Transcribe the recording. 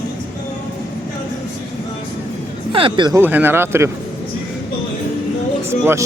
Під гул генераторів. З площі.